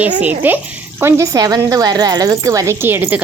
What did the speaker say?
சேர்த்து கொஞ்சம் செவந்து வர்ற அளவுக்கு வதக்கி எடுத்துக்கலாம்.